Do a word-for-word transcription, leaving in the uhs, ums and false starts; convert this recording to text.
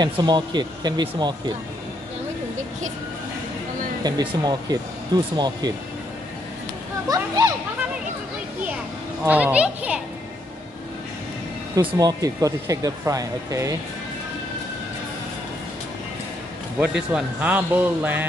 Can small kid, can be small kid. ยังไม่ถึง big kid ประมาณ Can be small kid, too small kid. What's this? What happened if we go here? Oh. I'm a big kid. Too small kid, go to check the price, okay? What this one? Harbor Land.